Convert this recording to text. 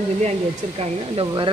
சொல்லி அங்கே வச்சுருக்காங்க. அந்த.